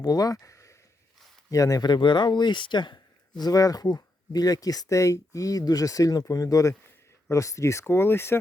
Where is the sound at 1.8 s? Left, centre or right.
Left.